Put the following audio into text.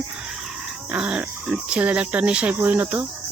আর ছেলের একটা নেশায় পরিণত।